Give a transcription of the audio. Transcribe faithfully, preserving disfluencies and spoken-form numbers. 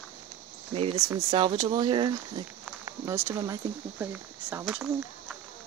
Maybe this one's salvageable here. Like most of them, I think, will probably salvageable.